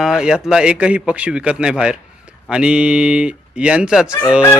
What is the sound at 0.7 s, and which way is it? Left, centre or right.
Speech, right.